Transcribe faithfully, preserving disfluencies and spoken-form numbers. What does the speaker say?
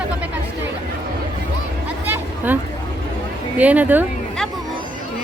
ಹಾಂ, ಏನದು?